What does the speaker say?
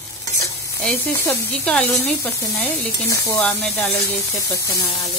ऐसे सब्जी का आलू नहीं पसंद है, लेकिन पोहा में डालो जैसे पसंद है आलू।